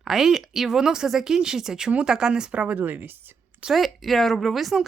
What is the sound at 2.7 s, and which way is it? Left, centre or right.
Speech, right.